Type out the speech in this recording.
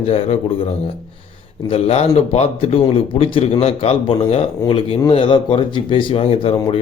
5,000 கொடுக்குறாங்க. இந்த லேண்டை பார்த்துட்டு உங்களுக்கு பிடிச்சிருக்குன்னா கால் பண்ணுங்கள். உங்களுக்கு இன்னும் எதாவது குறைச்சி பேசி வாங்கி தர முடியும்.